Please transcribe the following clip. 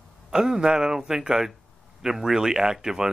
Other than that, I don't think I am really active on